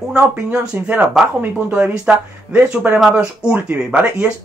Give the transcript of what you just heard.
Una opinión sincera, bajo mi punto de vista, de Super Smash Bros. Ultimate, ¿vale? Y es